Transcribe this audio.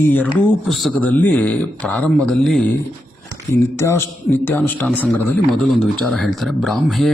ಈ ಎರಡೂ ಪುಸ್ತಕದಲ್ಲಿ ಪ್ರಾರಂಭದಲ್ಲಿ ಈ ನಿತ್ಯಾನುಷ್ಠಾನ ಸಂಗ್ರಹದಲ್ಲಿ ಮೊದಲೊಂದು ವಿಚಾರ ಹೇಳ್ತಾರೆ. ಬ್ರಾಹ್ಮೇ.